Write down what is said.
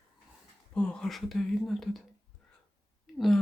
Плохо что-то видно тут.